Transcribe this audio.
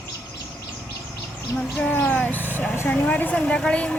मग शनिवारी संध्याकाळी.